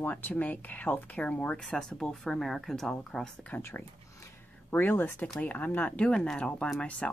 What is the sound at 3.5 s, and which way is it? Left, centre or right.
Speech, left.